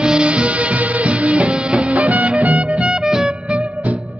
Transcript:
(no speech)